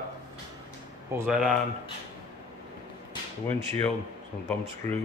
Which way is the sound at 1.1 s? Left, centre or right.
Centre.